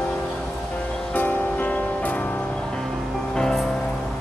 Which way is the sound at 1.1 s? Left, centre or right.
Left.